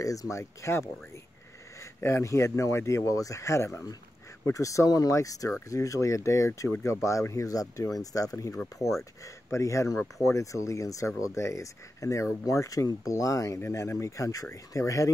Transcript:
Is my cavalry. And he had no idea what was ahead of him, which was so unlike Stuart, because usually a day or two would go by when he was up doing stuff and he'd report. But he hadn't reported to Lee in several days, and they were marching blind in enemy country. They were heading